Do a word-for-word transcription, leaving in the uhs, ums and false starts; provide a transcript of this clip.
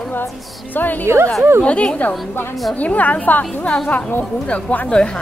樣，所以呢個就有啲就唔關嘅，掩眼法，掩眼法。我估就關對鞋。